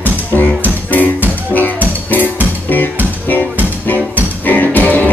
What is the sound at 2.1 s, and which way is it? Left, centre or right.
Music, left.